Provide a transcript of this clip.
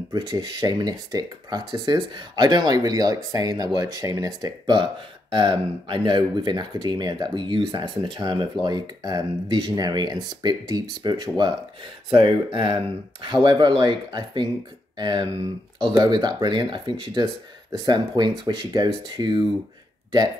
British shamanistic practices. I don't like really like saying that word shamanistic, but I know within academia that we use that as in a term of like visionary and deep spiritual work. So, however, like I think, although we're that brilliant, I think she does, there's certain points where she goes too depth.